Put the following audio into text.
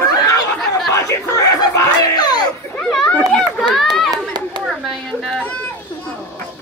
No, I got a budget for everybody! Poor Amanda.